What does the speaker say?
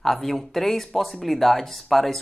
Haviam três possibilidades para a